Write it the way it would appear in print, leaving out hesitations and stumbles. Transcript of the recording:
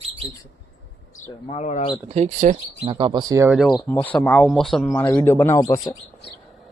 ઠીક છે, તો માલવાળા આવે તો ઠીક છે, નકા પછી હવે જો મોસમ આવો મોસમ મારે વિડીયો બનાવવો પડશે.